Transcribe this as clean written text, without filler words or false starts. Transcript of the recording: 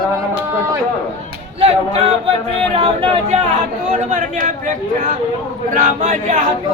लंकापती रावणाच्या हातून मरण्यापेक्षा रामाच्या हातून.